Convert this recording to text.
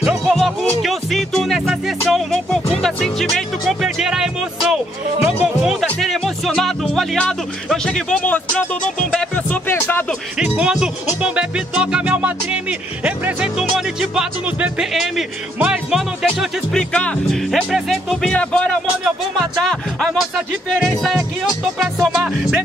Eu coloco o que eu sinto nessa sessão. Não confunda sentimento com perder a emoção. Não confunda ser emocionado, aliado. Eu chego e vou mostrando no boom bap eu sou pesado. E quando o boom bap toca, minha alma treme. Represento o money tipado nos BPM. Mas mano, deixa eu te explicar. Represento o B agora, mano, eu vou matar. A nossa diferença é que eu tô pra somar.